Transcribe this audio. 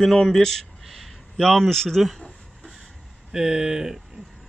2011 yağ müşürü.